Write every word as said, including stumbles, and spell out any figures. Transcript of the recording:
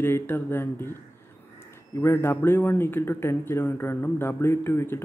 Greater than D. ഇവിടെ W one equal to ten kilo newton എന്നും W two equal to.